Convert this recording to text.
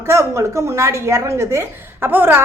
உங்களுக்கு முன்னாடி இறங்குது. அப்போ ஒரு